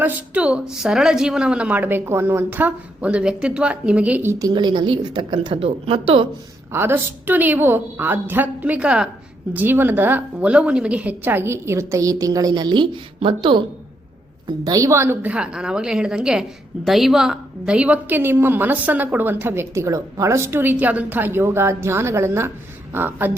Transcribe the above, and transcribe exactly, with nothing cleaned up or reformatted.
ಬಹಳಷ್ಟು ಸರಳ ಜೀವನವನ್ನು ಮಾಡಬೇಕು ಅನ್ನುವಂಥ ಒಂದು ವ್ಯಕ್ತಿತ್ವ ನಿಮಗೆ ಈ ತಿಂಗಳಿನಲ್ಲಿ ಇರ್ತಕ್ಕಂಥದ್ದು. ಮತ್ತು ಆದಷ್ಟು ನೀವು ಆಧ್ಯಾತ್ಮಿಕ ಜೀವನದ ಒಲವು ನಿಮಗೆ ಹೆಚ್ಚಾಗಿ ಇರುತ್ತೆ ಈ ತಿಂಗಳಿನಲ್ಲಿ. ಮತ್ತು ದೈವ ಅನುಗ್ರಹ, ನಾನು ಆವಾಗಲೇ ಹೇಳ್ದಂಗೆ ದೈವ ದೈವಕ್ಕೆ ನಿಮ್ಮ ಮನಸ್ಸನ್ನು ಕೊಡುವಂಥ ವ್ಯಕ್ತಿಗಳು. ಬಹಳಷ್ಟು ರೀತಿಯಾದಂಥ ಯೋಗ ಧ್ಯಾನಗಳನ್ನು.